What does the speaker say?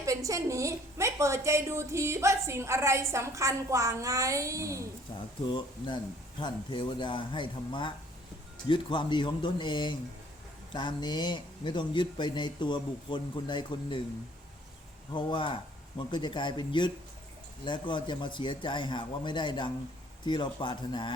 เป็นเช่นนี้ ไม่เปิดใจดูทีว่าสิ่งอะไรสำคัญกว่าไง สาธุนั่นท่านเทวดาให้ธรรมะ ยึดความดีของตนเอง ตามนี้ไม่ต้องยึดไปในตัวบุคคลคนใดคนหนึ่ง เพราะว่ามันก็จะกลายเป็นยึด แล้วก็จะมาเสียใจหากว่าไม่ได้ดังที่เราปรารถนา